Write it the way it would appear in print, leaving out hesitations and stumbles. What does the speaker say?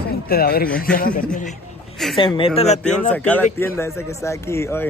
Te da vergüenza. Se mete a la tienda, acá a la tienda esa que está aquí. Oye.